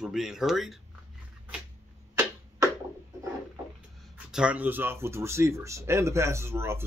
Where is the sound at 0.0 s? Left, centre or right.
Centre.